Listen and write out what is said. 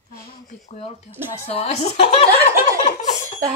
Täällä on pikkujoulut jo tässä vaiheessa.